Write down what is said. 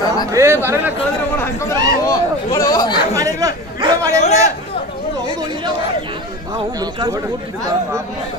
ಏ ಬರಲ್ಲ.